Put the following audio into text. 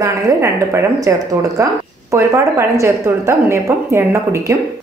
ആണെങ്കിൽ 2 പഴം ചേർത്ത് കൊടുക്കാം. ഇപ്പോൾ ഒരുപാട് പഴം ചേർത്ത് കൊടുത്താൽ ഉണ്ണിയപ്പം എണ്ണ കുടിക്കും.